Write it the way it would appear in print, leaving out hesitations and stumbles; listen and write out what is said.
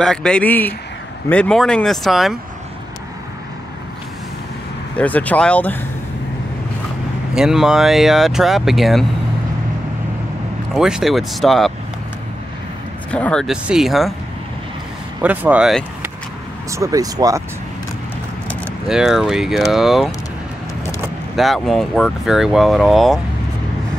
Back, baby. Mid-morning this time. There's a child in my trap again. I wish they would stop. It's kind of hard to see, huh? What if I swippity swapped? There we go. That won't work very well at all.